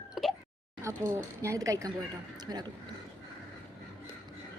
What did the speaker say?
Okay, അപ്പോൾ ഞാനിത് കഴിക്കാൻ പോകട്ടോ. ഒരാൾക്ക്.